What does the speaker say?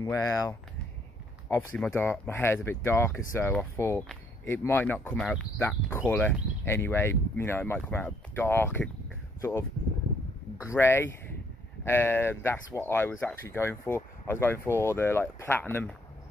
Well, obviously my hair's a bit darker, so I thought it might not come out that colour anyway. You know, it might come out darker, sort of grey. That's what I was actually going for. I was going for the like platinum.